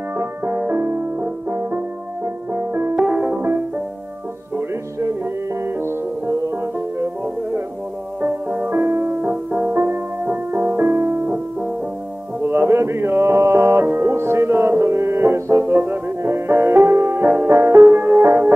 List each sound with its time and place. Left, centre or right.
0.2 s music: right
2.5 s music: right
3.0 s music: centre
8.2 s music: right